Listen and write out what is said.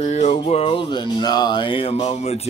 World, and I am a